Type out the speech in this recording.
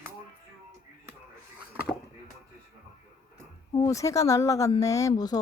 오, 새가 날아갔네. 무서워.